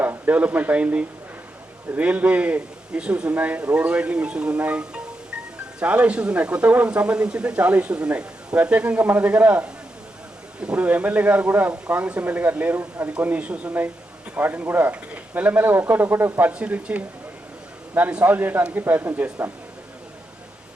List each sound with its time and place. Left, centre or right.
0.3 s speech: right
16.5 s speech: right